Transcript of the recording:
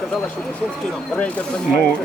Ну,